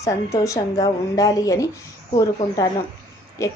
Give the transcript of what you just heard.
సంతోషంగా ఉండాలి అని కోరుకుంటాను.